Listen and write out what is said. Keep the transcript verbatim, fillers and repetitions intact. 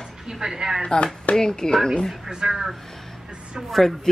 Keep it as I'm thinking preserve the story. For